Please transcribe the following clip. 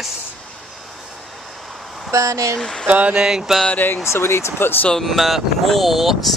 Burning, burning, burning. So we need to put some more.